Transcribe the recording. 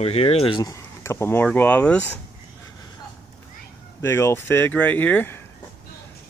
Over here, there's a couple more guavas. Big old fig right here.